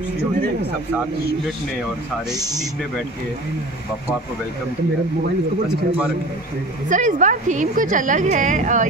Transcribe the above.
सब साथ में यूनिट ने और सारे टीम ने बैठ के बप्पा को welcome किया, बस कृपा रखें। सर, इस बार थीम कुछ अलग है।